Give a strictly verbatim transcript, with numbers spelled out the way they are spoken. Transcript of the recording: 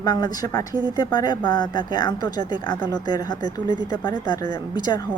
বাংলাদেশে পাঠিয়ে দিতে পারে বা তাকে আন্তর্জাতিক আদালতের হাতে তুলে দিতে পারে তার বিচার হওয়া।